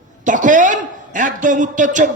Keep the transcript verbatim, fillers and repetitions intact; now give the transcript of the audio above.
তখন একদম উত্তর।